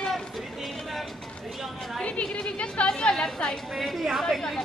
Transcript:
Kriti, Kriti, just turn your left side.